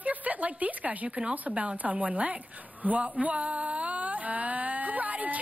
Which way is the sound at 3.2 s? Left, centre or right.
Right.